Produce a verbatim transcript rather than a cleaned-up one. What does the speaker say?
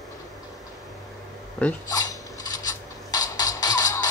Eh.